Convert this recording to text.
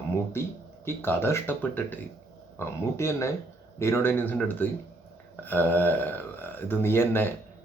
മമ്മൂട്ടിക്ക് കഥ ഇഷ്ടപ്പെട്ടിട്ട് മമ്മൂട്ടി തന്നെ ഡീനോ ഡെന്നീസിന്റെ അടുത്ത് ഇത് നീ തന്നെ